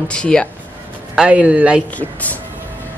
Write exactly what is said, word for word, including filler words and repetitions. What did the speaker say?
Here. I like it.